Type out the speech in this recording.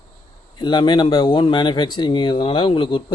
எல்லாமே நம்ம ஓன் மேனுஃபேக்சரிங்கிறதுனால உங்களுக்கு உற்பத்தி.